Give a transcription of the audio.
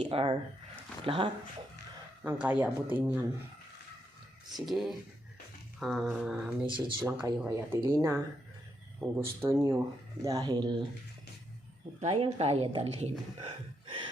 CR, lahat ng kaya abutin yan. Sige, message lang kayo kay Ate Lina kung gusto nyo dahil kayang-kaya dalhin.